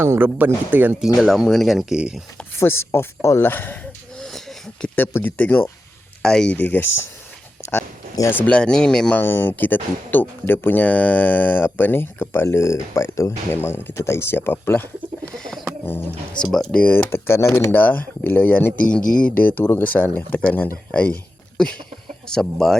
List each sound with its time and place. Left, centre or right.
0.0 s speech: right
1.0 s speech: centre
2.0 s speech: centre
2.6 s speech: left
4.2 s a sound: centre
4.9 s speech: left
6.2 s speech: centre
6.6 s speech: left
7.6 s a sound: left
8.3 s speech: left
8.5 s speech: centre
9.2 s speech: left
16.4 s speech: centre
16.8 s speech: left; by 22.8 s centre